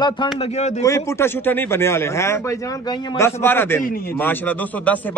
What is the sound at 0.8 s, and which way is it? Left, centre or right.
A man's voice, centre.